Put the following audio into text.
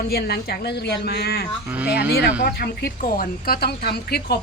เย็นหลังจากเลิกเรียนมา แต่อันนี้เราก็ทำคลิปก่อนก็ต้องทำคลิปขอบ